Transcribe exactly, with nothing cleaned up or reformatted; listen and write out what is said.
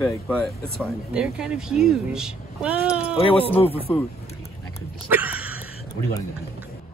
Big, but it's fine. They're kind of huge. Wow. Okay, what's the move with food? I could just. What do you want to do?